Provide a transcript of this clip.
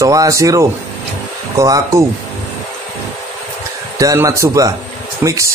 Shiro, Kohaku, dan Matsuba mix.